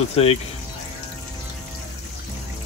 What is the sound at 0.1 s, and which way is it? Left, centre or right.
Speech, left.